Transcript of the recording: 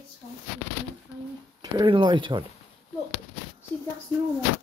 Turn the light on. Look, see, that's normal.